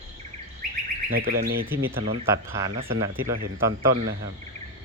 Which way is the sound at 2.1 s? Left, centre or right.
Centre.